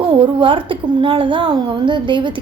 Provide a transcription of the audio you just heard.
ஒரு வாரத்துக்கு முன்னால் தான் அவங்க வந்து தெய்வத்துக்கு.